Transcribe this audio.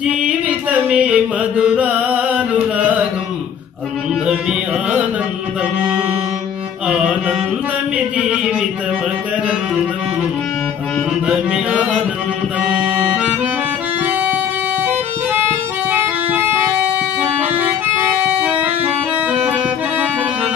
జీవితమే మధురానురాగం, అందమే ఆనందం, ఆనందమే జీవిత మకరందం, అందమే ఆనందం.